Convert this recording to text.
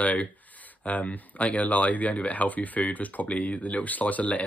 So I ain't gonna lie, the only bit of healthy food was probably the little slice of lettuce.